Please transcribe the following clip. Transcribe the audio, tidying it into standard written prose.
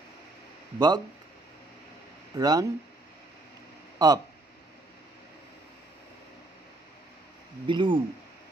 Bug, run, up, blue.